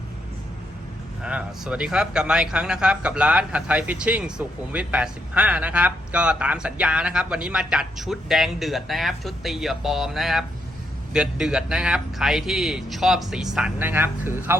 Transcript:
สวัสดีครับกลับมาอีกครั้งนะครับกับร้านหทัยฟิชชิ่งสุขุมวิท 85 นะครับ ก็ตามสัญญานะครับ วันนี้มาจัดชุดแดงเดือดนะครับ ชุดตีเหยื่อปลอมนะครับ เดือดเดือดนะครับ ใครที่ชอบสีสันนะครับ ถือเข้า